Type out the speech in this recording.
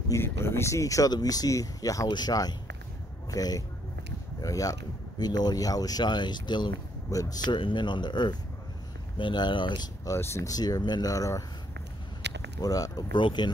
When we see each other, we see Yahawashi. Okay, you know, we know Yahawashi is dealing with certain men on the earth, men that are sincere, men that are with a broken